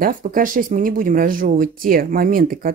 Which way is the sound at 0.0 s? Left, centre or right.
Right.